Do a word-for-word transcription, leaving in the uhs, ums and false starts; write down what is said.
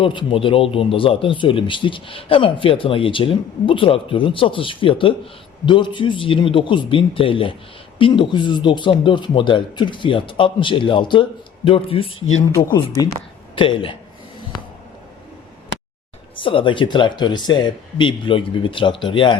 Model olduğunda zaten söylemiştik. Hemen fiyatına geçelim. Bu traktörün satış fiyatı dört yüz yirmi dokuz bin T L. bin dokuz yüz doksan dört model, Türk fiyat altmış elli altı, dört yüz yirmi dokuz bin T L. Sıradaki traktör ise biblo gibi bir traktör. Yani